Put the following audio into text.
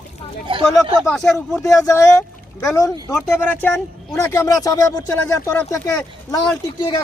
তৈলাক্ত বাঁশের উপর দিয়ে যায় বেলুন ধরতে পেরেছেন, ওনাকে আমরা সাবিয়া ফুড চ্যালেঞ্জের তরফ থেকে লাল টিকটিক।